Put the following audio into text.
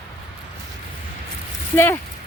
Le.